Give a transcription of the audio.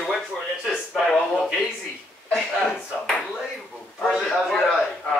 Went for it. Just made it look easy. That's unbelievable. Brilliant work.